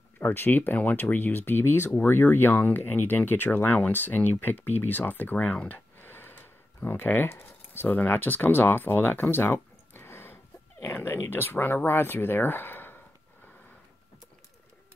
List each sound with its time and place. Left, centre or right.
0.2 s speech: left
5.5 s speech: centre
5.9 s a sound: left
11.1 s speech: left